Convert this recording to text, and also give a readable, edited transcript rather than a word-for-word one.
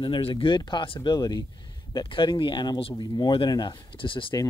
Then there's a good possibility that cutting the animals will be more than enough to sustain.